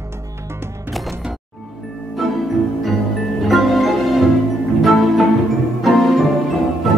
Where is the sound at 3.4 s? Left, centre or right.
Centre.